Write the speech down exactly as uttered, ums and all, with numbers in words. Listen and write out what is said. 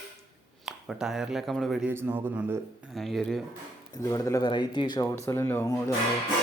അപ്പോൾ ടയറിലൊക്കെ നമ്മൾ വെടി വെച്ച് നോക്കുന്നുണ്ട്. ഈ ഒരു ഇതുപോലത്തെ വെറൈറ്റി ഷോർട്സുകളും ലോങ്ങുകളും നമ്മൾ.